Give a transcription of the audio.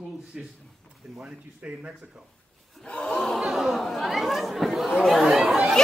School system. Then why didn't you stay in Mexico?